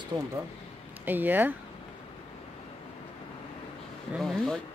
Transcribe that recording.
Standard. اييه.